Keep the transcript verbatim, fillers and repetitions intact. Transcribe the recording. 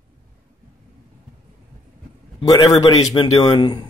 What everybody's been doing.